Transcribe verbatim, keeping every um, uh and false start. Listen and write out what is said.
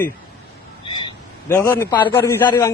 দেখছো নি, পার্কর বিচারি।